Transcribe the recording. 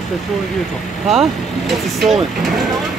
It's a stolen vehicle. Huh? It's a stolen.